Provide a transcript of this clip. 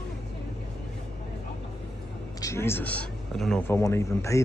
Jesus, I don't know if I want to even pay